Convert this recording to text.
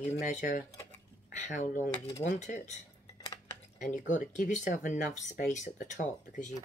You measure how long you want it, and you've got to give yourself enough space at the top because you